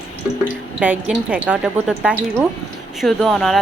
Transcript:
বেগ্গিন প্যাকেটর ভুতর তাহিবো, শুধু অনরা।